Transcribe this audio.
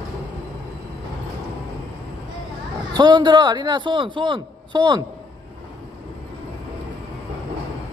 손 흔들어, 아리나, 손, 손, 손.